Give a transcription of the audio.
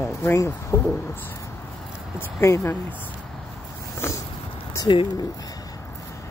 Ring of pools. It's very nice to.